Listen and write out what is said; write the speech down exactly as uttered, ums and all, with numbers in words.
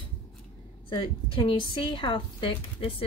So can you see how thick this